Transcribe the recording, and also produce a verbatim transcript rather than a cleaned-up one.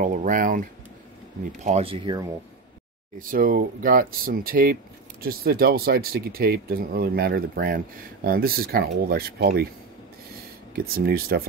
All around. Let me pause you here and we'll. Okay, so got some tape, just the double-sided sticky tape, doesn't really matter the brand. Uh, this is kinda old. I should probably get some new stuff.